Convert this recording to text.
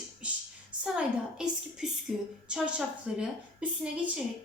Sarayda eski püskü, çarşafları üstüne geçirerek.